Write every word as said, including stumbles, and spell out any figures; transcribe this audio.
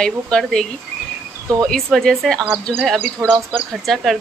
वो कर देगी। तो इस वजह से आप जो है अभी थोड़ा उस पर ख़र्चा कर।